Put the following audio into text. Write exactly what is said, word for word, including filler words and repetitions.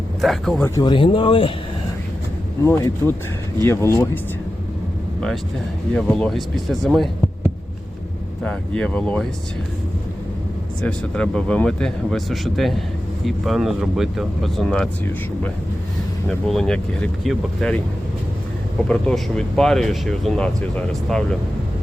Так, коврики оригінали. Ну і тут є вологість. Бачите, є вологість після зими. Так, є вологість. Це все треба вимити, висушити і, певно, зробити озонацію, щоб не було ніяких грибків, бактерій. Попри те, що відпарюю, ще й озонацію зараз ставлю.